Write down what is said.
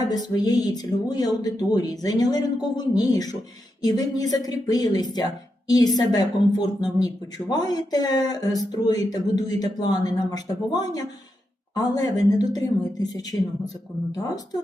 Своєї цільової аудиторії, зайняли ринкову нішу, і ви в ній закріпилися, і себе комфортно в ній почуваєте, строїте, будуєте плани на масштабування, але ви не дотримуєтеся чинного законодавства.